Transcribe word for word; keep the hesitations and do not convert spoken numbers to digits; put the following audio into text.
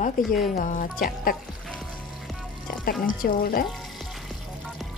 គឺយើងចាក់ទឹកចាក់ទឹកនឹងចូលទៅ។